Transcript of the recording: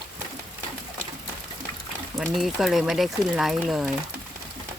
วันนี้ก็เลยไม่ได้ขึ้นไลฟ์เลย